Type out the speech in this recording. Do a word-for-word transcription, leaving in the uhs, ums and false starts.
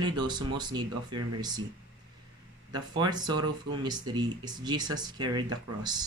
Those who most need of your mercy. The fourth sorrowful mystery is Jesus carried the cross.